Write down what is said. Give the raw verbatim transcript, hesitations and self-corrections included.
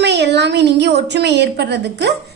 எல்லாமே நீங்கி ஒற்றுமை ஏற்படுறதுக்கு.